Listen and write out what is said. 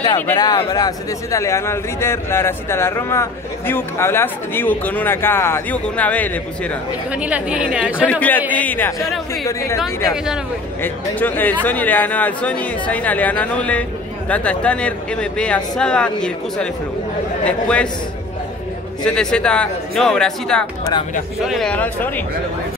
Pará, CTZ le ganó al Ritter, la Grasita a la Roma, Dibu a Blas, Dibu con una K, Dibu con una B le pusieron. Y con I latina. Y con I latina. Yo no fui, que conste que yo no fui. El Sony le ganó al Sony, Zaina le ganó a Nuble, Tata Stanner, MP a Saga y el Cusa le Flu. Después, CTZ, no, Brasita, pará, mirá. ¿Sony le ganó al Sony?